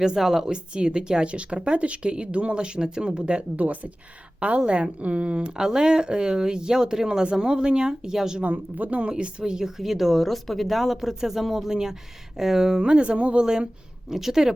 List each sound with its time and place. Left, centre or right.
0.2 s speech: centre
0.5 s speech: right
3.6 s speech: right; by 8.4 s centre
8.4 s speech: right
9.4 s speech: centre
12.8 s speech: right
13.4 s speech: centre